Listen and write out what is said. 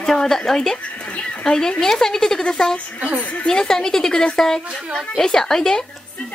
ちょうど、おいで。おいで。皆さん見ててください。皆さん見ててください。よいしょ、おいで。